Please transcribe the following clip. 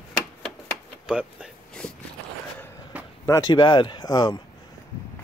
But not too bad.